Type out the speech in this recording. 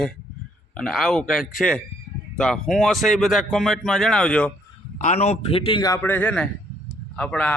અને આવું કંઈક છે. તો હું હશે એ બધા કોમેન્ટમાં જણાવજો. આનું ફિટિંગ આપણે છે ને આપણા.